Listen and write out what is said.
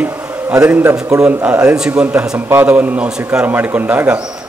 ಅದರಿಂದ ಸಿಗುವಂತಹ ಸಂಪಾದವನ್ನು ನಾವು ಸ್ವೀಕಾರ ಮಾಡಿಕೊಂಡಾಗ.